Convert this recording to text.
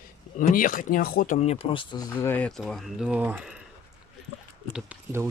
Но не ехать неохота мне просто до этого, до.